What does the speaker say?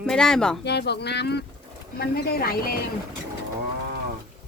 ไม่ได้บอก ยายบอกน้ำมันไม่ได้ไหลแรง อ๋อ